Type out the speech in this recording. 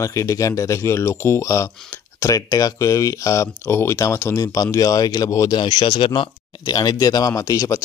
ක්‍රීඩකයන්ට එරෙහිව ලොකු ත්‍රෙට් එකක් වේවි. ඔහු ඉතාමත් හොඳින් පන්දු යවාවි කියලා බොහෝ දෙනා විශ්වාස කරනවා. ඉතින් අනිත් දේ තමයි මතීෂ.